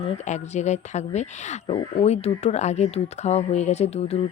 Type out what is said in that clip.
মুখ এক জায়গায় থাকবে। আর ওই দুটোর আগে দুধ খাওয়া হয়ে গেছে, দুধ।